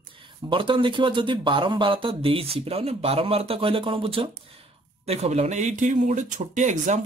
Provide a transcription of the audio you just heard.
ବର୍ତ୍ତମାନ ଦେଖିବା ଯଦି ବାରମ୍ବାରତା ଦେଇଛି। ପିଲାମାନେ, ବାରମ୍ବାରତା କହିଲେ କଣ ବୁଝ? ଦେଖ ପିଲାମାନେ, ଏଇଠି ମୁଁ ଗୋଟେ ଛୋଟିଆ ଏକ୍ସାମ୍ପଲ।